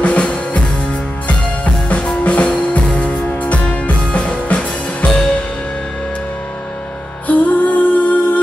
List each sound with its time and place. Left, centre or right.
0.0 s music: left
7.2 s music: left